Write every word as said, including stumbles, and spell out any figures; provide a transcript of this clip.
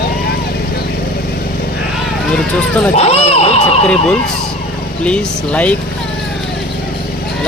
మీరు చూస్తున్న channel Chakri bulls. Please like.